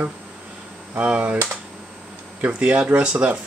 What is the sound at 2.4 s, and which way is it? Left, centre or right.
A man's voice, right.